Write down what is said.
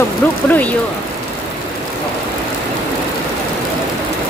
ดุกดุยอยู่.